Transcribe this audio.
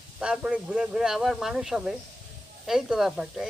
তারপরে ঘুরে ঘুরে আবার মানুষ হবে। এই তো ব্যাপারটা।